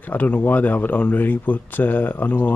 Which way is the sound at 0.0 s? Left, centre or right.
Left.